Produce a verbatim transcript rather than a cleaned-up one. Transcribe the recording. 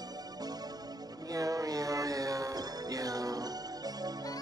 You, you, you, you.